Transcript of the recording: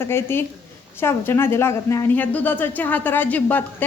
काही ती शाबूच्या नादी लागत नाही. आणि ह्या दुधाचा चहा तर अजिबात.